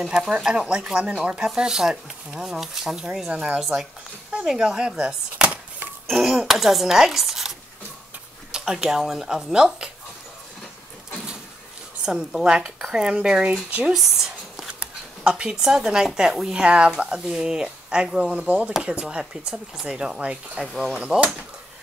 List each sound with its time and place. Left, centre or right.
0.0 s speech: centre
3.3 s speech: right
6.0 s speech: centre
12.0 s speech: centre
13.9 s a sound: centre
14.8 s speech: centre